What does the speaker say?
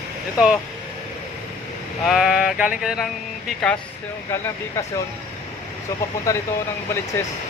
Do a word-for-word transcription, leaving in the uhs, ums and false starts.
Ito, ah, galing kayo ng Bicas, yung galing ng Bicas yun. So papunta dito ng Novaliches.